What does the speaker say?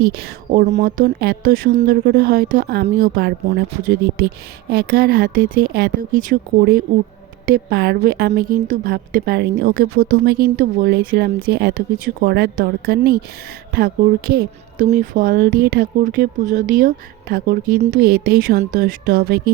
ওর মতন এত সুন্দর করে হয়তো আমিও পারবো না পুজো দিতে। একার হাতে যে এত কিছু করে উঠতে পারবে আমি কিন্তু ভাবতে পারিনি। ওকে প্রথমে কিন্তু বলেছিলাম যে এত কিছু করার দরকার নেই, ঠাকুরকে তুমি ফল দিয়ে ঠাকুরকে পুজো দিও, ঠাকুর কিন্তু এতেই সন্তুষ্ট হবে।